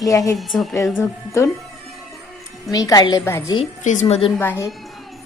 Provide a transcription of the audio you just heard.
आहे झोपेतून. मी काढले भाजी फ्रीजमधून बाहेर.